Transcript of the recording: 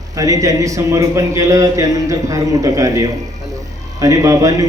आणि त्यांनी समर्पण केलं. त्यानंतर फार मोठं कार्य आणि बाबांनी.